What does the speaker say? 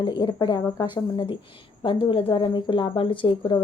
ఏర్పడే అవకాశం ఉన్నది. బంధువుల ద్వారా మీకు లాభాలు చేకూరవచ్చు.